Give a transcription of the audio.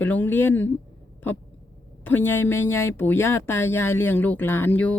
ไปโรงเรียน พ่อใหญ่แม่ใหญ่ปู่ย่าตายายเลี้ยงลูกหลานอยู่